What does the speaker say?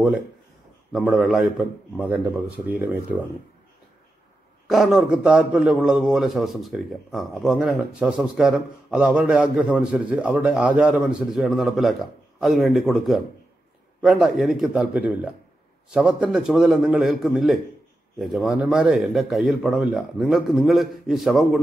പോലെ നമ്മുടെ വെള്ളായിയപ്പൻ മകന്റെ മൃതശരീരം ഏറ്റുവാങ്ങി. കാരണം അവർക്ക് താല്പര്യമുള്ളതുപോലെ ശവസംസ്കരിക്കാം. അപ്പോൾ അങ്ങനെയാണ് ശവസംസ്കാരം. അത് അവരുടെ ആഗ്രഹമനുസരിച്ച് അവരുടെ ആചാരമനുസരിച്ച് വേണം നടപ്പിലാക്കാം. അതിനുവേണ്ടി കൊടുക്കുകയാണ്. വേണ്ട, എനിക്ക് താല്പര്യമില്ല. ശവത്തിന്റെ ചുമതല നിങ്ങൾ ഏൽക്കുന്നില്ലേ? യജമാനന്മാരെ, എന്റെ കയ്യിൽ പണമില്ല. നിങ്ങൾ ഈ ശവം കൊണ്ട്